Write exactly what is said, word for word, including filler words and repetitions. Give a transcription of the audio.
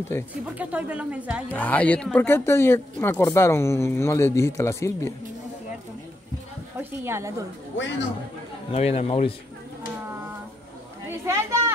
Sí, porque estoy viendo los mensajes. Ay, ¿esto por qué te me acordaron? No les dijiste a la Silvia. No es cierto. Hoy sí, ya, las doy. Bueno. No viene Mauricio. Ah. ¡Griselda!